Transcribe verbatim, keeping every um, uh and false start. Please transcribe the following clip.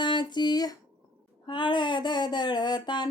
हळद दळताना.